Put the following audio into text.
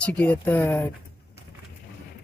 छी कि एतऽ।